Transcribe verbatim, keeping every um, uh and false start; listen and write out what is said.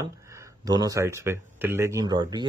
दोनों साइड्स पे तिल्ले की एम्ब्रॉयडरी।